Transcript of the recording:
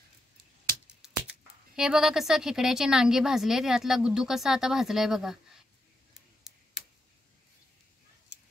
हे बघा कसं खेकड्याचे नांगे भाजलेत, यातला गुद्दू कसा आता भाजलाय बघा.